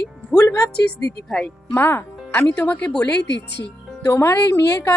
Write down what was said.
ভুল ভাবছিস দিদি ভাই। মা, আমি তোমাকে বলেই দিচ্ছি, তোমার এই মেয়ের।